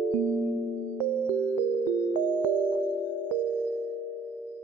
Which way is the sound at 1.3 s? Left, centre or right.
Left.